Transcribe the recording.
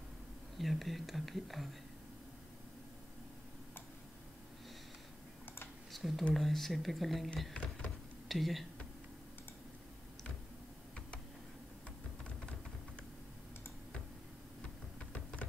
यहाँ पे काफ़ी आ गए। इसको थोड़ा इस साइड पे कर लेंगे, ठीक है।